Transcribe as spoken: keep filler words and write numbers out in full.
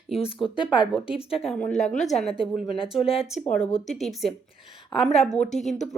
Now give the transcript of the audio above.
Use করতে পারবো। টিপসটা কেমন লাগলো জানাতে ভুলবে না। চলে যাচ্ছি পরবর্তী টিপসে। আমরা বটি কিন্তু।